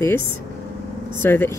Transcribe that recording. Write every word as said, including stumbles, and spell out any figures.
This so that